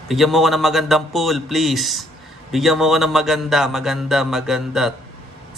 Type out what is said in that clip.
Bigyan mo ko ng magandang pool, please. Bigyan mo ko ng maganda, maganda, maganda.